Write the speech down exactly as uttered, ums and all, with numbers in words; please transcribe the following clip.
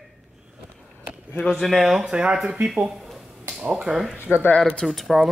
Here goes Janelle. Say hi to the people. Okay. She got that attitude problem.